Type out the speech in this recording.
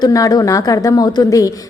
నాకు అర్థమవుతుంది.